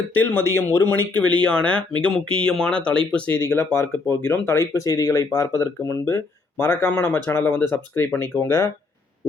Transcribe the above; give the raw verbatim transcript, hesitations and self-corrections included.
மதியம் ஒரு மணிக்கு வெளியான மிக முக்கியமான தலைப்பு செய்திகளை பார்க்க போகிறோம். தலைப்பு செய்திகளை பார்ப்பதற்கு முன்பு மறக்காம நம்ம சேனலை வந்து சப்ஸ்கிரைப் பண்ணிக்கோங்க.